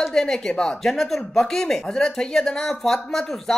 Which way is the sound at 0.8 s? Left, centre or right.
Centre.